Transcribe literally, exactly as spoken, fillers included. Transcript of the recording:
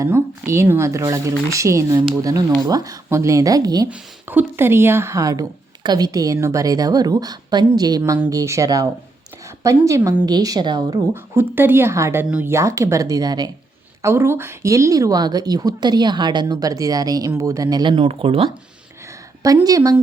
ಏನು ಅದರೊಳಗಿರುವ ವಿಷಯ ಏನು ಎಂಬುದನ್ನು ನೋಡುವ. ಮೊದಲನೇದಾಗಿ ಹುತ್ತರಿಯ ಹಾಡು ಕವಿತೆಯನ್ನು ಬರೆದವರು ಪಂಜೆ ಮಂಗೇಶರಾವ್. ಪಂಜೆ ಮಂಗೇಶರಾವರು ಹುತ್ತರಿಯ ಹಾಡನ್ನು ಯಾಕೆ ಬರೆದಿದ್ದಾರೆ, ಅವರು ಎಲ್ಲಿರುವಾಗ ಈ ಹುತ್ತರಿಯ ಹಾಡನ್ನು ಬರೆದಿದ್ದಾರೆ ಎಂಬುದನ್ನೆಲ್ಲ ನೋಡಿಕೊಳ್ಳುವ. ಪಂಜೆ ಮಂಗೇಶ.